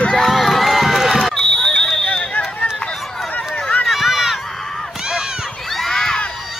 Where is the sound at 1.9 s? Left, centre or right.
Left.